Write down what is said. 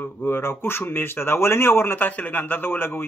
راکوز شو میچ ته. د اولني اور نه تاسې لږ اندازه ولګوئ.